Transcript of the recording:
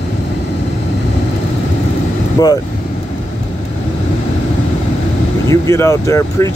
But when you get out there preaching,